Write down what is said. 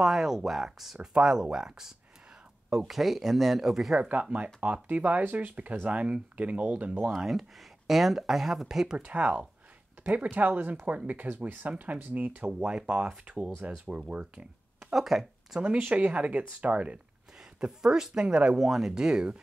File wax or Filowax. Okay, and then over here I've got my OptiVisors because I'm getting old and blind, and I have a paper towel. The paper towel is important because we sometimes need to wipe off tools as we're working. Okay, so let me show you how to get started. The first thing that I want to do